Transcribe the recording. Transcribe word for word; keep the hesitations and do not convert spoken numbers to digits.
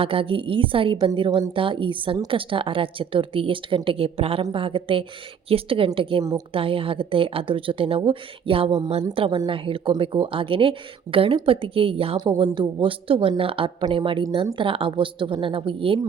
ಹಾಗಾಗಿ ಈ ಸಾರಿ ಬಂದಿರುವಂಥ ಈ ಸಂಕಷ್ಟ ಹರ ಚತುರ್ಥಿ ಎಷ್ಟು ಗಂಟೆಗೆ ಪ್ರಾರಂಭ ಆಗುತ್ತೆ, ಎಷ್ಟು ಗಂಟೆಗೆ ಮುಕ್ತಾಯ ಆಗುತ್ತೆ, ಅದ್ರ ಜೊತೆ ನಾವು ಯಾವ ಮಂತ್ರವನ್ನು ಹೇಳ್ಕೊಬೇಕು, ಹಾಗೆಯೇ ಗಣಪತಿಗೆ ಯಾವ ಒಂದು ವಸ್ತುವನ್ನು ಅರ್ಪಣೆ ಮಾಡಿ ನಂತರ ಆ ವಸ್ತುವನ್ನು ನಾವು ಏನು.